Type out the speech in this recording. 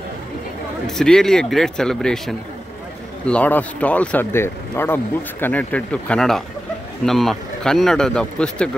It's really a great celebration. Lot of stalls are there, lot of books connected to Kannada. ನಮ್ಮ ಕನ್ನಡದ ಪುಸ್ತಕ.